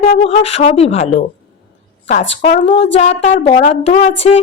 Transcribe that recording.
ব্যবহার সবই ভালো, কাজকর্ম যা তার বরাদ্দ আছে।